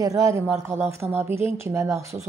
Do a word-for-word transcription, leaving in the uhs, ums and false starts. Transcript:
Ferrari markalı avtomobilin kimə məxsus